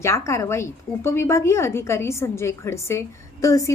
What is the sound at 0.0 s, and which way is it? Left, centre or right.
A woman's voice, centre.